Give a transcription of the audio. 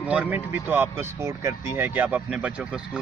Government भी तो आपको सपोर्ट करती है कि आप अपने बच्चों को स्कूल।